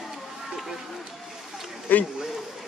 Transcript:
អ៊ីង។